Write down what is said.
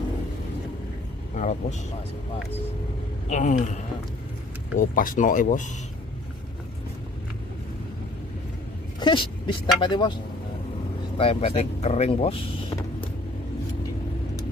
Ngalot, bos. Pas, pas. Oh, pas noe, bos. Di stempet, bos. Stempet kering, bos.